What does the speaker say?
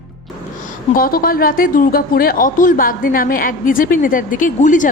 গতকাল রাতে দুর্গাপুরে অতুল বাগদি নামে এক বিজেপি নেতার দিকে গুলি।